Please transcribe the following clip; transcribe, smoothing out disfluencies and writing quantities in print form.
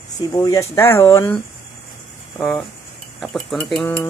Sibuyas dahon. O, tapos kunting